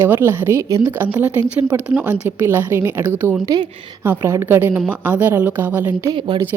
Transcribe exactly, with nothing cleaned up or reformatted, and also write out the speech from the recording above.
ఎవరు లహరి, ఎందుకు అంతలా టెన్షన్ పడుతున్నావు అని చెప్పి లహరిని అడుగుతూ ఉంటే, ఆ ఫ్రాడ్ గాడేనమ్మా, ఆధారాలు కావాలంటే వాడు.